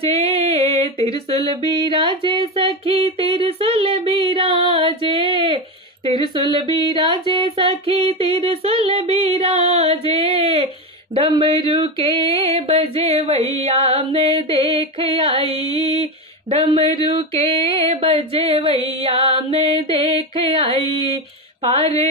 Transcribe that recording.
त्रिशूल बिराजे सखी त्रिशूल बिराजे, त्रिशूल बिराजे सखी त्रिशूल बिराजे। डमरू के बजवैया मैं देख आई, डमरू के बजवैया मैं देख आई। पार।